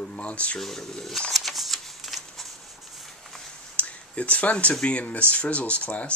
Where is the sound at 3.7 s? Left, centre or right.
Left.